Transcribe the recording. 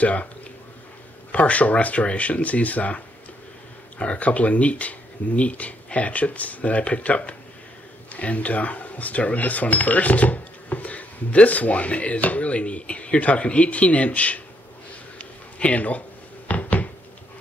Partial restorations. These are a couple of neat, neat hatchets that I picked up. And we'll start with this one first. This one is really neat. You're talking 18-inch handle.